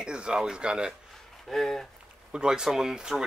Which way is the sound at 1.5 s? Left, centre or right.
Centre.